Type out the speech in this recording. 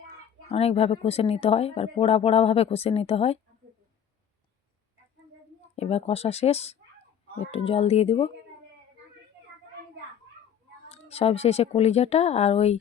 অনেকভাবে কষে নিতে হয়, এবার পোড়া পোড়াভাবে কষে নিতে হয়। এবার কষা শেষ, একটু জল দিয়ে দেবো। সব শেষে কলিজাটা আর ওই।